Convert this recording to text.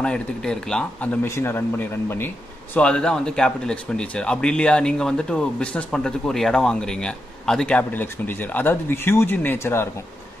எடுத்துக்கிட்டே இருக்கலாம் அந்த மிஷினை ரன் பண்ணி ரன் பண்ணி. ஸோ அதுதான் வந்து கேபிட்டல் எக்ஸ்பெண்டிச்சர். அப்படி இல்லையா, நீங்கள் வந்துட்டு பிஸ்னஸ் பண்ணுறதுக்கு ஒரு இடம் வாங்குறீங்க, அது கேபிட்டல் எக்ஸ்பெண்டிச்சர். அதாவது இது ஹியூஜ் நேச்சராக இருக்கும்.